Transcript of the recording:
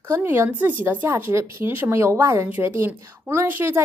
可女人自己的价值凭什么由外人决定？无论是在。